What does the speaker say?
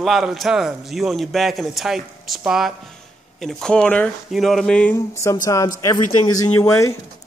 A lot of the times, you on your back in a tight spot, in a corner, you know what I mean? Sometimes everything is in your way.